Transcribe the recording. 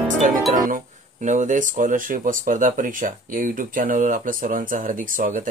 नमस्कार मित्रांनो, नवोदय स्कॉलरशिप व स्पर्धा परीक्षा या यूट्यूब चॅनलवर आपलं सर्वांचं हार्दिक स्वागत.